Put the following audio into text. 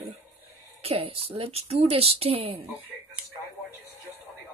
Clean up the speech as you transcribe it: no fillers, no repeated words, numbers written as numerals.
Okay, so let's do this thing.